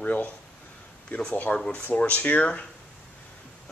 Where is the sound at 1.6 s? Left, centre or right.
Centre.